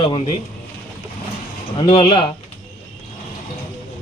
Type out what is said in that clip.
ఉంది. అందువల్ల.